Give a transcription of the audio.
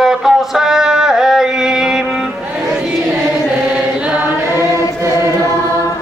Tu sei. Regine della lettera.